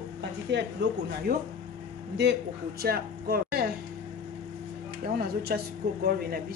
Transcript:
Quantité ya biloko na yo nde okotia curry. Yango nazotia sikoyo curry na biso.